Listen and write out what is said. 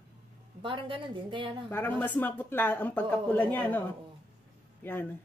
Parang ganun din, kaya lang. Parang mas maputla ang pagkapula niya, no? Oo. Yan.